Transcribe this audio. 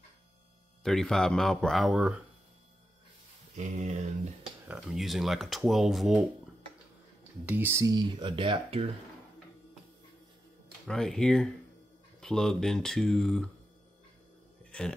35 mile per hour. And I'm using like a 12 volt DC adapter right here, plugged into an